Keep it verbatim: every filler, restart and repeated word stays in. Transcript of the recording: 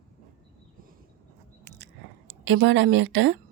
এবার আমি একটা।